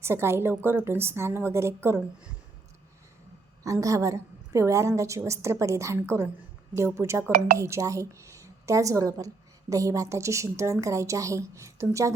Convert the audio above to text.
सकाळी लवकर उठून स्नान वगैरे करून अंगावर पिवळ्या रंगाचे वस्त्र परिधान करून देवपूजा करून घ्यायची आहे. त्याचबरोबर दही भाताची शिंतळण करायची आहे. तुमच्या.